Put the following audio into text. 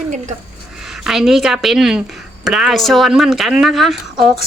กันกับ ไอ้นี่ก็เป็นปลาชอนเหมือนกันนะคะ ออก